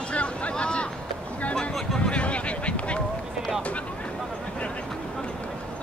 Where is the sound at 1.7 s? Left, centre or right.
Centre.